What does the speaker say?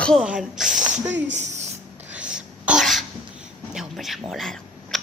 เขิน ออร่า เดี๋ยวผมไม่ทำออร่าหรอก